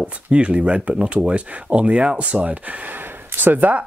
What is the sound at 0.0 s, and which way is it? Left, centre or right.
Speech, right.